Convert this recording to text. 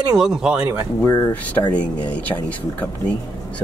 Logan Paul anyway? We're starting a Chinese food company.